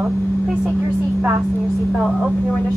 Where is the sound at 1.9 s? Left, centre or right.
Centre.